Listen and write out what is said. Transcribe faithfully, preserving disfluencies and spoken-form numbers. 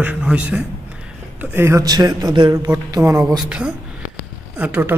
হয়েছে। তো এই হচ্ছে তাদের বর্তমান অবস্থা। টোটাল।